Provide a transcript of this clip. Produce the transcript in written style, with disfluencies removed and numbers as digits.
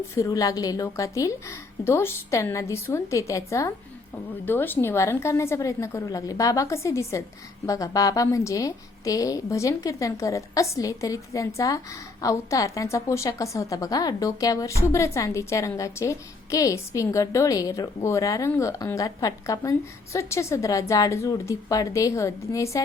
फिरू लागले. लोकातील दोष त्यांना दिसून ते त्याचा दोष निवारण करण्याचा प्रयत्न करू लागले. बाबा कसे दिसत बघा. बाबा म्हणजे ते भजन कीर्तन करत असले तरी ते त्यांचा अवतार, त्यांचा पोशाख कसा होता बघा. डोक्यावर शुभ्र चांदीच्या रंगाचे केस, पिंगट डोळे, गोरा रंग, अंगात फाटका पण स्वच्छ सदरा, जाडजूड धिप्पाड देह, नेसायला.